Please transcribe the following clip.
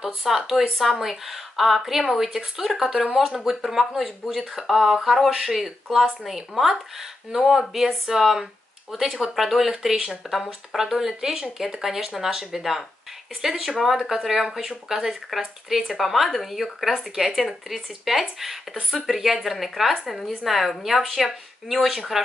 Той самой кремовой текстуры, которую можно будет промокнуть, будет хороший, классный мат, но без вот этих вот продольных трещин, потому что продольные трещинки — это, конечно, наша беда. И следующая помада, которую я вам хочу показать, как раз-таки третья помада, у нее как раз-таки оттенок 35, это супер ядерный красный, но не знаю, у меня вообще не очень хорошо.